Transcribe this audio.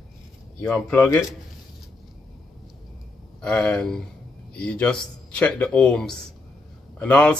You unplug it and you just check the ohms. And also